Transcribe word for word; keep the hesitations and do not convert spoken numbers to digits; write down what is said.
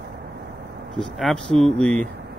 Just absolutely.